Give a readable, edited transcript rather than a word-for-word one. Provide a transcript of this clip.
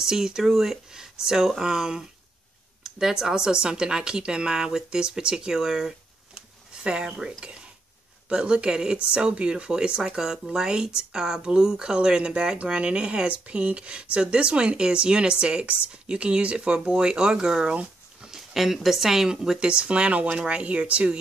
See through it. So that's also something I keep in mind with this particular fabric. But look at it, it's so beautiful. It's like a light blue color in the background, and it has pink. So this one is unisex. You can use it for boy or girl. And the same with this flannel one right here too.